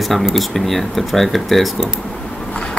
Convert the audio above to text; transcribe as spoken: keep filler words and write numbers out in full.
सामने कुछ भी नहीं है, तो ट्राई करते हैं इसको।